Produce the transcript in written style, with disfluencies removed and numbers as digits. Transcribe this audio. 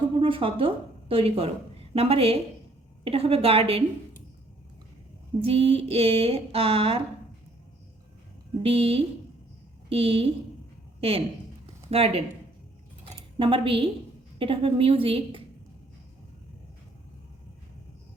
অর্থপূর্ণ শব্দ তৈরি করো। নাম্বার এ, এটা হবে garden, GARDEN, garden. Number B, এটা হবে মিউজিক।